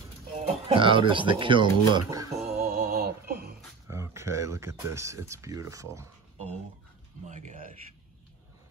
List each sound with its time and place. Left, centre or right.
0.7 s speech: centre
2.8 s mantra: right
3.8 s speech: centre
7.2 s speech: right